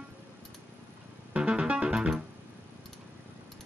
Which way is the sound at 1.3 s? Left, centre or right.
Right.